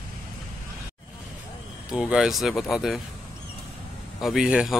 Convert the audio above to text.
तो गाइस से बता दें, अभी है हम।